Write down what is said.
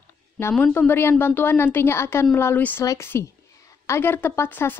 Namun pemberian bantuan nantinya akan melalui seleksi agar tepat sasaran.